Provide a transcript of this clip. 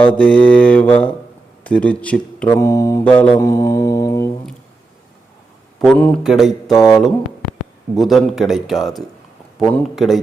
தேவ திருச்சிற்றம்பலம். பொன் கிடைத்தாலும் புதன் கிடைக்காது. பொன்.